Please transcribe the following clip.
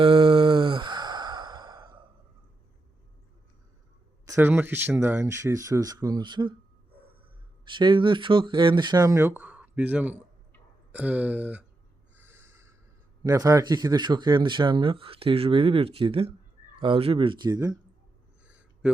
Tırmık için de aynı şey söz konusu. Şeyde çok endişem yok. Bizim Neferkiki'de çok endişem yok. Tecrübeli bir kedi. Avcı bir kedi. Ve